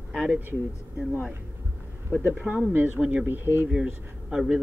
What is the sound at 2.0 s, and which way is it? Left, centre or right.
Speech, right.